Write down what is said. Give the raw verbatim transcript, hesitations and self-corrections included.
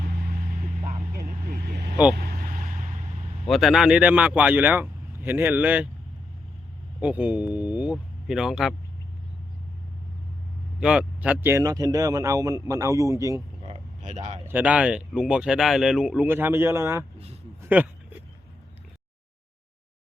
สิบสามเก่งหรือสี่เก่ง โอ้ โหแต่หน้านี้ได้มากกว่าอยู่แล้ว เห็นเห็นเลย โอ้โห พี่น้องครับ ก็ชัดเจนเนาะเทนเดอร์มันเอามันมันเอาอยู่จริง ก็ใช้ได้ ๆใช้ได้ ลุงบอกใช้ได้เลย ลุงลุงก็ใช้มาเยอะแล้วนะ